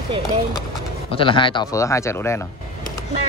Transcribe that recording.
Chè đen. Có thế là hai tàu phở, hai chè đậu đen à?